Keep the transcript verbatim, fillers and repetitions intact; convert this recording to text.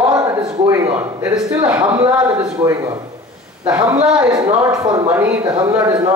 That is going on. There is still a hamla that is going on. The hamla is not for money, the hamla is not.